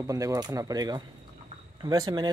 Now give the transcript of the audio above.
बंदे को रखना पड़ेगा। वैसे मैंने।